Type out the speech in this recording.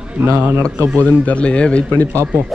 நான் நடக்க போகுதுன்னு தெரிலையே, வெயிட் பண்ணி பார்ப்போம்.